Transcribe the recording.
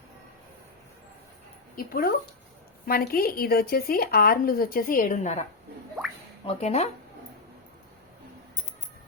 ఇప్పుడు మనకి ఇది వచ్చేసి ఆర్మ్ లూజ్ వచ్చేసి 7.5, ఓకేనా?